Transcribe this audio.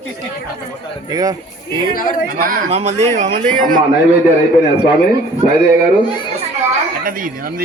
అమ్మ నైవేద్యాలు అయిపోయినాయి స్వామి సైదయ్య గారు.